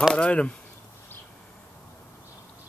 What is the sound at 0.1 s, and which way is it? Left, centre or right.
Speech, centre.